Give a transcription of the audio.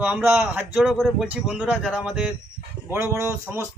তো আমরা হাত জোড়ো করে বলছি বন্ধুরা, যারা আমাদের বড় বড় সমস্ত।